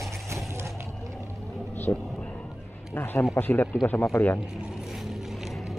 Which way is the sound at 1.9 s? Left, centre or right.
Left.